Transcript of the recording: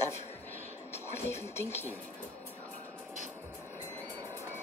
Ever. What are they even thinking?